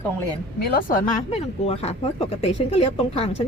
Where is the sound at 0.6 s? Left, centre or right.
Left.